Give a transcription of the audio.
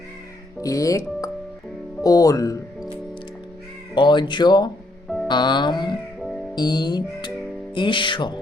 এক ওল। অজ আম ইট ইস।